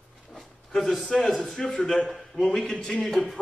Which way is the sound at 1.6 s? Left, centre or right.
Left.